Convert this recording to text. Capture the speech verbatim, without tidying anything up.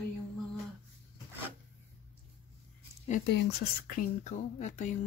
Yung mga, ito yung sa screen ko. Ito yung